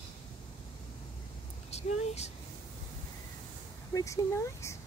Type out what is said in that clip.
It's nice. Rixie nice.